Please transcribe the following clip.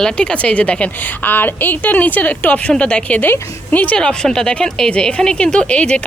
ঠিক আছে, এই যে দেখেন। আর এইটার নিচের একটু অপশনটা দেখিয়ে দেই। নিচের অপশনটা দেখেন, এই যে এখানে কিন্তু এই যে।